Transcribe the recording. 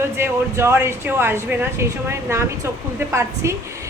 যে ওর জ্বর এসছে, ও আসবে না, সেই সময় না আমি চোখ খুলতে পারছি।